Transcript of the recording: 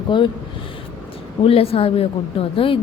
கோவில் உள்ள சாமியை கொண்டு வந்தோம்.